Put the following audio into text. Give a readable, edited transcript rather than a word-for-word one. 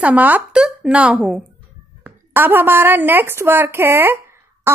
समाप्त ना हो। अब हमारा नेक्स्ट वर्क है।